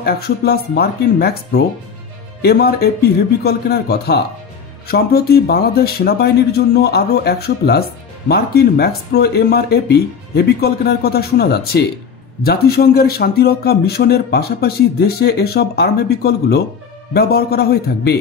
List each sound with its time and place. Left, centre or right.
0.0 s a man's voice: left